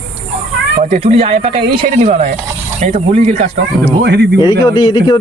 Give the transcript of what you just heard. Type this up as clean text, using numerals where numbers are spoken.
হয়তো চুলি যায় পাকা এই সাইডে নিবা নয়, এই তো ভুলি গেল কাজটা। এদিকে ওদিকে, এদিকে।